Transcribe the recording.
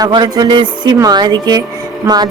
ঘরে চলে এসেছি। মা এদিকে মা।